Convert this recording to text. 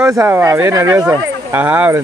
Va, bien nerviosa. Ajá.